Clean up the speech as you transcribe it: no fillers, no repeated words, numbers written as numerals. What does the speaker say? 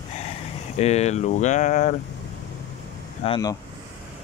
El lugar. Ah, no.